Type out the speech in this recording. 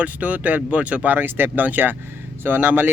Volts to 12 volts. So parang step down siya. So namali.